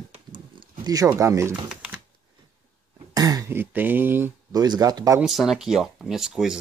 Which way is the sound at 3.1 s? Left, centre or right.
Right.